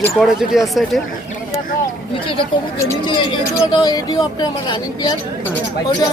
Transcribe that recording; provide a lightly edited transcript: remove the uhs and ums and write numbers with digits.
যে পরে যেটি আছে এটি? নিচে এটা কবুতর, নিচে এই জোড়াটাও, এটিও আপনার আমার রানিং পেয়ার। ওইটা।